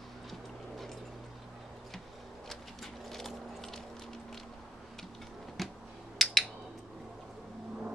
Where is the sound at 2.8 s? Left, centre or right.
Centre.